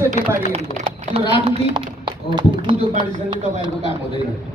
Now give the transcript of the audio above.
व्यापारीहरूको त्यो राजनीतिक उद्योग वाणिज्य सङ्घले तपाईँहरूको काम हुँदैन।